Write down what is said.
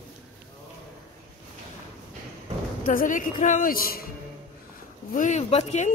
Тазабек Икрамович, вы в Баткен?